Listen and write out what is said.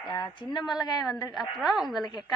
சின்ன மிளகாய் வந்து அப்புறம் உங்களுக்கு.